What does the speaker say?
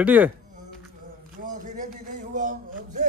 Ready है? जो ready नहीं हुआ हमसे।